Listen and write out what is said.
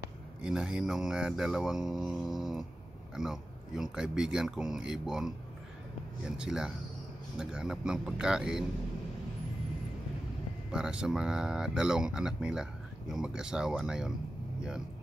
Inahin ng dalawang ano, yung kaibigan kong ibon. Yan sila. Naghanap ng pagkain para sa mga dalawang anak nila, yung mag-asawa na yon. Yan.